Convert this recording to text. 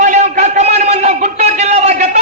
కాకమాని మండలం, గుంటూరు జిల్లా వారి జత.